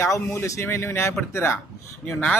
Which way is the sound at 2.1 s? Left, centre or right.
Centre.